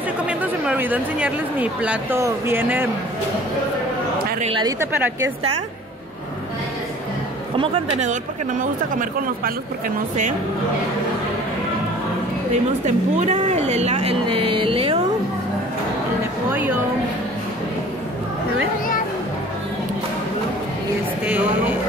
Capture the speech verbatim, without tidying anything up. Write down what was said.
Estoy comiendo, se me olvidó enseñarles mi plato. Viene arregladita, pero aquí está. Como contenedor porque no me gusta comer con los palos porque no sé. Pedimos tempura, el de, la, el de Leo, el de pollo. ¿Se ve? Y este...